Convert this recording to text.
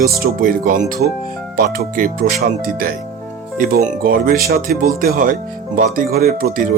নিজস্ব বইয়ের গন্ধ পাঠককে প্রশান্তি দেয় এবং গর্বের সাথে বলতে হয়, বাতিঘরের প্রতি।